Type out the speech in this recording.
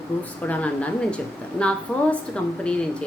Proofs కూడా అని అనడానికి నేను చెప్తాను. నా ఫస్ట్ కంపెనీ నేను.